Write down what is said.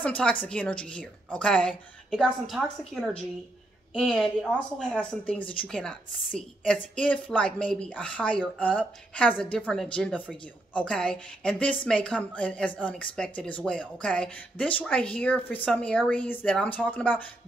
Some toxic energy here, okay? It got some toxic energy, and it also has some things that you cannot see, as if like maybe a higher up has a different agenda for you, okay? And this may come as unexpected as well, okay? This right here, for some Aries that I'm talking about,